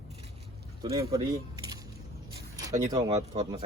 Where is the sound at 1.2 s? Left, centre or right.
Centre.